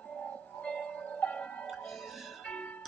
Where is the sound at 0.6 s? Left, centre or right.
Left.